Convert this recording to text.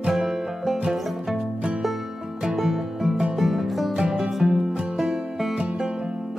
(no speech)